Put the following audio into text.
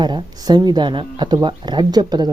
ಸಂವಿಧಾನ ಅಥವಾ ರಾಜ್ಯ ಪದಗಳ.